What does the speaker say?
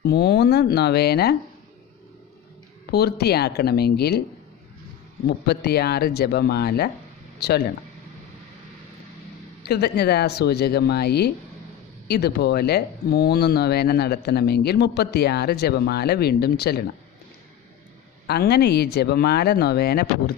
3 നൊവേന പൂർത്തിയാക്കണമെങ്കിൽ 36 ജപമാല ചൊല്ലണം. കൃതജ്ഞതാസൂചകമായി ഇതുപോലെ 3 നൊവേന നടത്തണമെങ്കിൽ 36 ജപമാല വീണ്ടും ചൊല്ലണം. അങ്ങനെ ഈ ജപമാല നൊവേന.